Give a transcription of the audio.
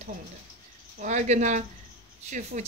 痛的。我还跟他去附近。